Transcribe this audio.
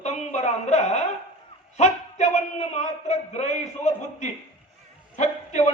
ಋತಂಬರ ಅಂದ್ರ ಸತ್ಯವನ್ನು ಮಾತ್ರ ಗ್ರಹಿಸುವ ಬುದ್ಧಿ, ಸತ್ಯವನ್ನು.